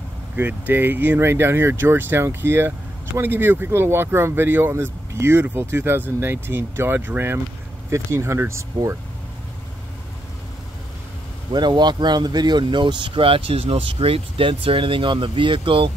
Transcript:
Good day, Ian Raine down here at Georgetown Kia. Just want to give you a quick little walk around video on this beautiful 2019 Dodge Ram 1500 Sport. When I walk around the video, no scratches, no scrapes, dents or anything on the vehicle.